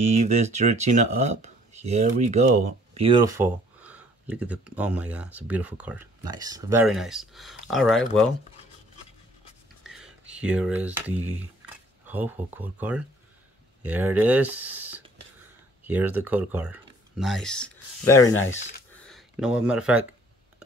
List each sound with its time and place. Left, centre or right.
0.1 s speech: right; by 8.3 s centre
9.8 s speech: centre
18.3 s speech: left
18.9 s a sound: centre